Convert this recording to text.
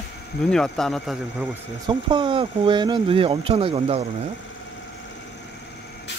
눈이 왔다 안 왔다 지금 그러고 있어요. 송파구에는 눈이 엄청나게 온다 그러네요.